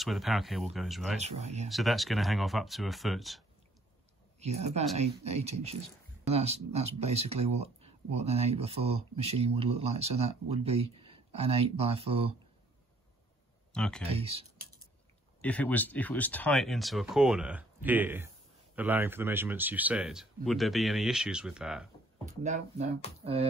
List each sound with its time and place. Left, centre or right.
0.0 s speech: centre
1.2 s speech: centre
1.7 s speech: centre
4.4 s speech: centre
13.7 s speech: centre
14.0 s speech: centre
15.4 s speech: centre
22.2 s speech: centre